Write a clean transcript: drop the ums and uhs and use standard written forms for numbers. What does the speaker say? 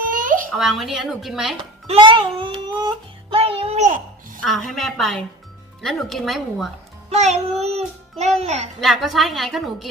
เอาวางไว้นี่แล้วหนูกินไหม ไม่ ไม่แม่ ให้แม่ไป แล้วหนูกินไหมหมูอ่ะ ไม่นั่นน่ะ อยากก็ใช่ไงก็หนูกิน